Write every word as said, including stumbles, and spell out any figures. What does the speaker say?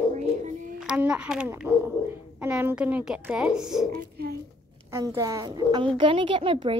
I'm not having that more. And I'm gonna get this. Okay. And then I'm gonna get my bracelet.